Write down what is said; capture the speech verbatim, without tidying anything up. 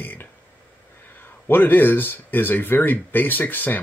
What it is, is a very basic sandwich.